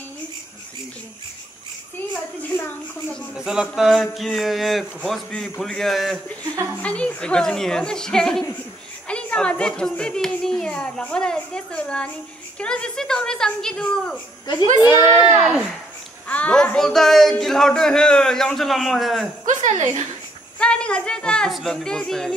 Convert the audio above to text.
ऐसा लगता है कि ये होश भी भूल गया है। ये गजनी है। ཨ་ནི་ད་ང་ཚོའི་སྒྲུང་དེབ་དེ་ནི་ལག་པ་ལ་སླེབས་སོང་ལ། ཨ་ནི་ཁྱེད་རང་ཚོ་སུ་ཐོབ་རེད་བསམ་གྱི་འདུག लोग बोलता है कि लाडो है, यांगचो लामो है। कुछ नहीं। ད་ནི་ང་ཚོས་ད་སྒྲུང་དེབ་དེ་ནི།